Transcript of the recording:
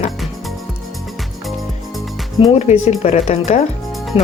3 whistle ಬರೋ ತನಕ.